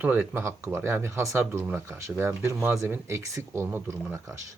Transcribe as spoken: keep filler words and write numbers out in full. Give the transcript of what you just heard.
Etme hakkı var. Yani bir hasar durumuna karşı veya bir malzemenin eksik olma durumuna karşı.